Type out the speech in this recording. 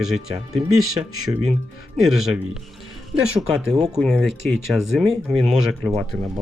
Життя, тим більше, що він не ржавіє. Де шукати окуня, в який час зими він може клювати на.